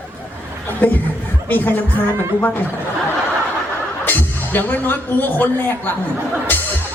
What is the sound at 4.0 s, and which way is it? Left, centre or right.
Speech, left.